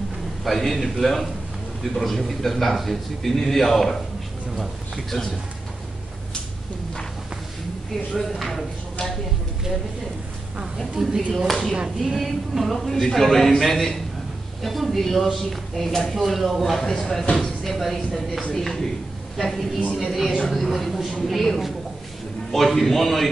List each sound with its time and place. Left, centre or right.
0.4 s a man's voice: centre
8.2 s a man's voice: centre
11.0 s speech: centre
11.3 s a man's voice: centre
16.8 s speech: centre
17.4 s a man's voice: centre